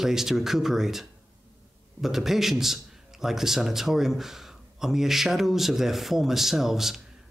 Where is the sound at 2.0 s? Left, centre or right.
Centre.